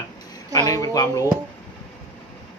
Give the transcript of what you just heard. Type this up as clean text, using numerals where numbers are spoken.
อันนี้เป็นความรู้